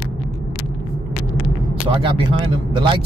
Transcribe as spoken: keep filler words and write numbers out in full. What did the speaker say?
So I got behind him. The light.